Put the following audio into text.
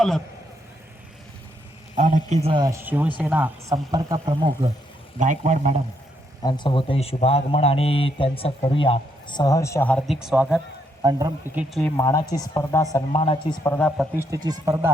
नक्कीच शिवसेना संपर्क प्रमुख गायकवाड मॅडम यांचं होतंय शुभागमन आणि त्यांचं करूया सहर्ष हार्दिक स्वागत. अंडरआर्म क्रिकेटची मानाची स्पर्धा, सन्मानाची स्पर्धा, प्रतिष्ठेची स्पर्धा.